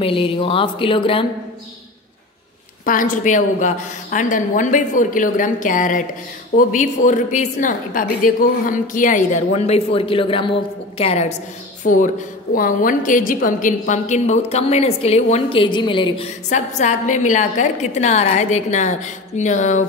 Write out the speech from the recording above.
मैं ले रही हूँ। हाफ किलोग्राम 5 रुपया होगा। And then 1/4 kilogram carrot, वो भी 4 रुपीज़ ना। अभी देखो हम किया इधर 1/4 kilogram of carrots 4, 1 kg pumpkin, pumpkin बहुत कम है ना, इसके लिए 1 kg में ले रही हूँ। सब साथ में मिलाकर कितना आ रहा है देखना।